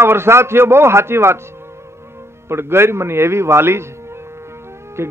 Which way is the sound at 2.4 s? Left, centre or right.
Right.